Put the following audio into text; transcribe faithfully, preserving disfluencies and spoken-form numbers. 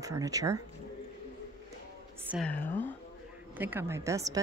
Furniture. So I think on my best bet.